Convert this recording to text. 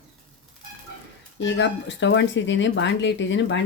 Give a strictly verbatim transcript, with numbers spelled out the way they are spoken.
ಈಗ ಸ್ಟವ್ ಅಂಟಿಸಿದ್ದೀನಿ, ಬಾಣಲಿ ಇಟ್ಟಿದ್ದೀನಿ. ಬಾಣಲಿ.